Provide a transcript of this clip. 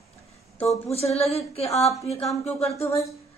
तो पूछने लगे कि आप ये काम क्यों करते हो भाई?